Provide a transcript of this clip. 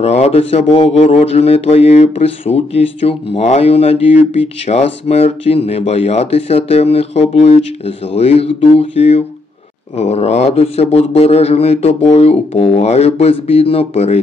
Радуйся, бо огороджений твоєю присутністю, маю надію під час смерті не боятися темних облич, злих духів. Радуйся, бо збережений тобою, уповаю безбідно.